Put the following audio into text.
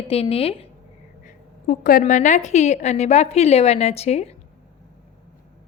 તેને કુકરમાં નાખી અને બાફી લેવાના છે.